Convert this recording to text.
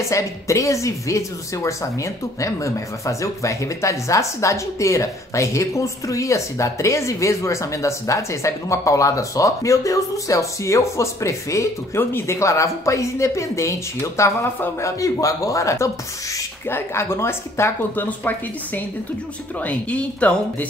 Recebe 13 vezes o seu orçamento, né? Mas vai fazer o que? Vai revitalizar a cidade inteira, vai reconstruir a cidade. 13 vezes o orçamento da cidade, você recebe numa paulada só. Meu Deus do céu, se eu fosse prefeito, eu me declarava um país independente. Eu tava lá falando, meu amigo, agora, então, agora nós que tá contando os plaquês de 100 dentro de um Citroën. E então,